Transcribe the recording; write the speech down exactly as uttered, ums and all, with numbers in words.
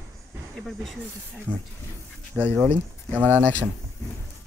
এবার বেশি হয়ে গেছে, একবার ঠিক। Rolling camera and action.